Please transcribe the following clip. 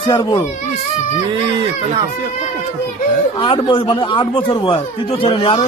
আর বড়। ইস রে, তাহলে আসিয়া কত ছোট? 8 বছর, মানে 8 বছর বয়স, তৃতীয় শ্রেণী। আর।